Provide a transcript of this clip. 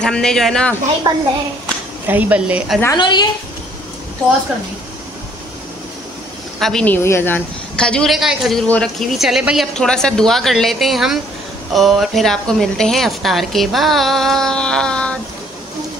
हमने जो है ना दही बल्ले, अजान हो रही है, पॉज कर दी, अभी नहीं हुई अजान। खजूर का खजूर वो रखी हुई। चले भाई अब थोड़ा सा दुआ कर लेते हैं हम और फिर आपको मिलते हैं अफ्तार के बाद।